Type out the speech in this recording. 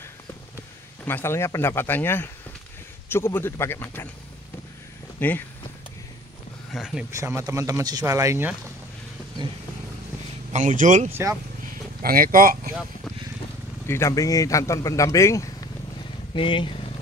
Masalahnya pendapatannya cukup untuk dipakai makan. Nih, nah, ini bersama teman-teman siswa lainnya. Nih, Bang Ujul, siap. Bang Eko, siap. Didampingi Danton pendamping. Nih.